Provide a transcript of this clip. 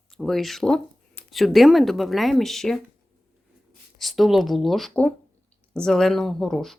Вийшло. Сюди ми додаємо ще столову ложку зеленого горошку.